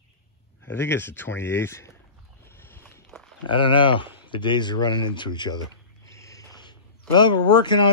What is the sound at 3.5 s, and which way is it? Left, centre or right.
Speech, centre.